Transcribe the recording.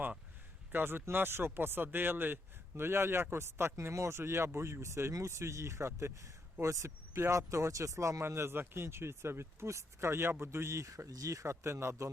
Кажуть, на що посадили? Ну я якось так не можу, я боюся і мусю їхати. Ось 5 числа в мене закінчується відпустка, я буду їхати на Донбас.